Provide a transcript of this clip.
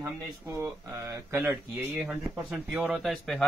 हमने इसको कलर्ड किया, ये 100% प्योर होता है। इस पे।